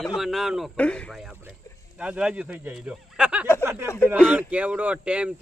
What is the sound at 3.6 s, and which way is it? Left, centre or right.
Speech, right.